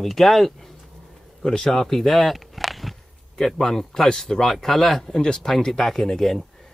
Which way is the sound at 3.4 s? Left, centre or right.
Centre.